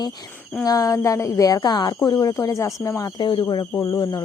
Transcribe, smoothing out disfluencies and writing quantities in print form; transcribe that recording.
എന്താണ് വേറെ ആർക്കും ഒരു കുഴപ്പമില്ല, ജാസ്മിനെ മാത്രമേ ഒരു കുഴപ്പമുള്ളൂ എന്നുള്ളത്.